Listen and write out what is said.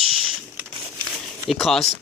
It costs